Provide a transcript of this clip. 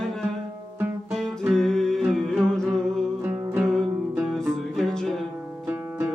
Gidiyorum gündüz gece.